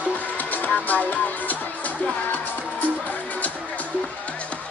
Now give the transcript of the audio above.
Now my life's upside down.